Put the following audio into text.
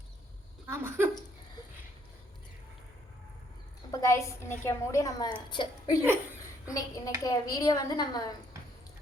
ஆமாம். இப்போ கைஸ், இன்னைக்கு மூடிய நம்ம இன்னைக்கு வீடியோ வந்து நம்ம.